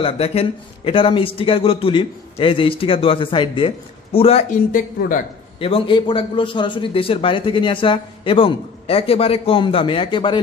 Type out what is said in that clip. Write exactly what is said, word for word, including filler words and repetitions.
দেখেন, এটার আমি স্টিকারগুলো তুলি, এই যে স্টিকার দেওয়া আছে সাইড দিয়ে, পুরা ইনটেক প্রোডাক্ট। এবং এই প্রোডাক্টগুলো সরাসরি দেশের বাইরে থেকে নিয়ে আসা এবং একেবারে কম দামে, একেবারে।